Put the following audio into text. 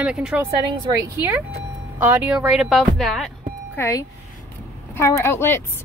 Climate control settings right here. Audio right above that, okay. Power outlets.